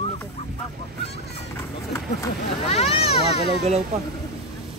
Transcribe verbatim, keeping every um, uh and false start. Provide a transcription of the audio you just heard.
Gumagalaw-galaw pa.